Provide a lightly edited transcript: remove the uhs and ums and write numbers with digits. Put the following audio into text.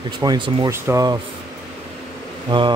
Explain some more stuff.